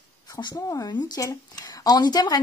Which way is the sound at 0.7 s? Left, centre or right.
Left.